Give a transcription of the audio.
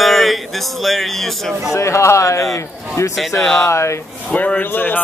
This is Larry Yusuf. Say hi. Yusuf, say hi. Lauren, say hi.